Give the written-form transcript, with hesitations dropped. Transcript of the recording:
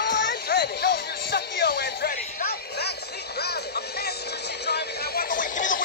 Andretti. No, you're Suckio Andretti. Stop backseat driving. I'm passenger seat driving, and I want the wheel. Give me the wheel.